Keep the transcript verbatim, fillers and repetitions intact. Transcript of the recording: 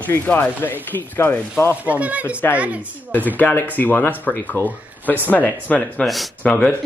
Guys, look, it keeps going. Bath bombs for days. There's a galaxy one, that's pretty cool. But smell it, smell it, smell it. Smell good?